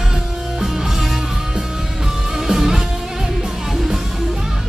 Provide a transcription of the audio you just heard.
(no speech)